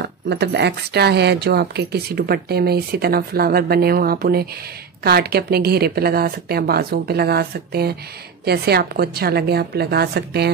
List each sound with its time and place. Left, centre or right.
0.0 s speech: right